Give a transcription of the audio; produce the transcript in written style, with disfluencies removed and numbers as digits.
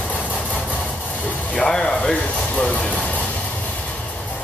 You hear a big explosion.